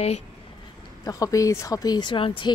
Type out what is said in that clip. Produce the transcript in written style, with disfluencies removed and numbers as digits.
The hobbies around